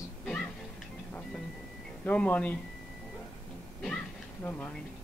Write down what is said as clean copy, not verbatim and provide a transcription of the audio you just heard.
Nothing. No money. No money.